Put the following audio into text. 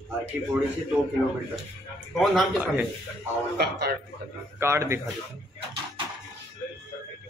हर की पौड़ी से 2 किलोमीटर। कौन नाम के सामने? कार्ड दिखा देता हूँ।